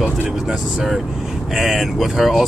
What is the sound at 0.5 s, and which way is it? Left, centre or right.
Speech, centre.